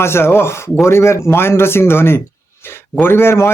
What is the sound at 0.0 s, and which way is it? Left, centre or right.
A man's voice, left.